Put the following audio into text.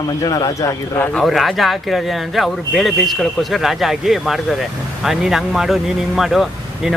ಮಂಜಣ್ಣ ರಾಜ ಆಗಿದ್ರು. ಅವ್ರು ರಾಜ ಹಾಕಿರೋದೇನಂದ್ರೆ, ಅವರು ಬೇಳೆ ಬೇಯಿಸ್ಕೊಳ್ಳೋಕ್ಕೋಸ್ಕರ ರಾಜ ಆಗಿ ಮಾಡ್ತಾರೆ. ನೀನು ಹಂಗೆ ಮಾಡು, ನೀನು ಹಿಂಗೆ ಮಾಡು, ನೀನು.